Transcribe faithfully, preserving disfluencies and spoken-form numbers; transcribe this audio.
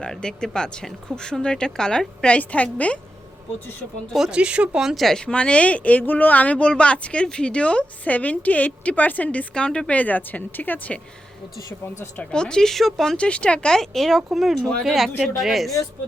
দেখতে পাচ্ছেন, খুব সুন্দর একটা কালার। প্রাইস থাকবে পঁচিশশো পঞ্চাশ। পঁচিশশো পঞ্চাশ। মানে এগুলো আমি বলবো আজকের video seventy eighty percent ডিসকাউন্টে পেয়ে যাচ্ছেন, ঠিক আছে? পঁচিশশো পঞ্চাশ টাকা। পঁচিশশো পঞ্চাশ টাকায় এরকমের লুকের একটা ড্রেস।